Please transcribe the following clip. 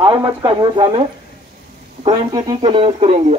How much का use हमें quantity के लिए यूज करेंगे।